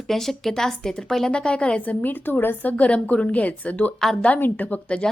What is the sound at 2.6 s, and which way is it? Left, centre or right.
A woman's voice, left.